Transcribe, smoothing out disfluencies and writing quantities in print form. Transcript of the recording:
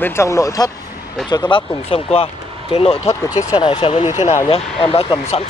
Bên trong nội thất để cho các bác cùng xem qua cái nội thất của chiếc xe này xem nó như thế nào nhé. Em đã cầm sẵn.